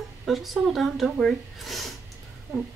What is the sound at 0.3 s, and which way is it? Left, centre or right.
Speech, centre.